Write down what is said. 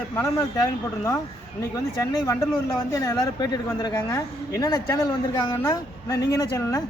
மலர் தேவைன்னு போட்டிருந்தோம். இன்றைக்கி வந்து சென்னை வண்டலூரில் வந்து என்ன எல்லோரும் பேட்டி எடுக்க வந்திருக்காங்க. என்னென்ன சேனல் வந்திருக்காங்கன்னா, நீங்கள் என்ன சேனல்னா?